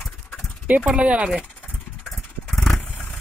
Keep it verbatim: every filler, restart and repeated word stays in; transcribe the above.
टेपरला देणार आहे.